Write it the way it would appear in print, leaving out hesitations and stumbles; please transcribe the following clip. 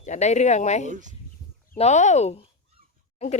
จะได้เรื่องไหม No.